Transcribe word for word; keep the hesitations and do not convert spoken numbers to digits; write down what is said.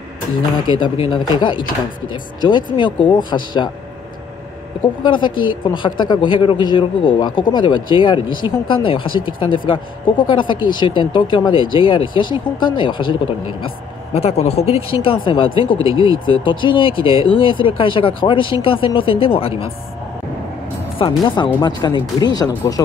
イーなな系、ダブリューなな系が一番好きです。上越妙高を発車。ここから先、この白鷹ごひゃくろくじゅうろく号は、ここまではジェイアール西日本管内を走ってきたんですが、ここから先、終点東京までジェイアール東日本管内を走ることになります。また、この北陸新幹線は全国で唯一、途中の駅で運営する会社が変わる新幹線路線でもあります。さあ、皆さんお待ちかね、グリーン車のご紹